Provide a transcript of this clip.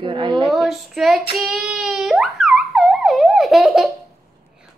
Good, I like it. Stretchy.